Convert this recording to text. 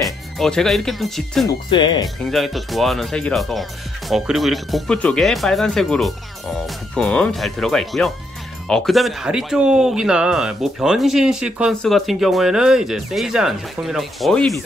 제가 이렇게 좀 짙은 녹색 굉장히 또 좋아하는 색이라서 그리고 이렇게 복부 쪽에 빨간색으로 부품 잘 들어가 있고요. 그 다음에 다리 쪽이나 뭐 변신 시퀀스 같은 경우에는 이제 세이잔 제품이랑 거의